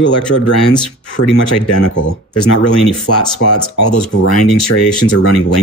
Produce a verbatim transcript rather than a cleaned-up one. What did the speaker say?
Electrode grinds pretty much identical. There's not really any flat spots. All those grinding striations are running length.